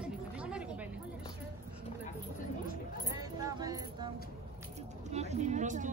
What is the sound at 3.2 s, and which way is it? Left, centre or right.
Music, centre.